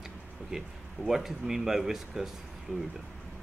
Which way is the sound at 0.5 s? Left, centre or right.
Centre.